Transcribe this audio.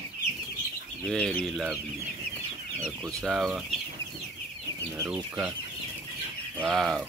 Very lovely. Ako sawa, anaruka. Wow.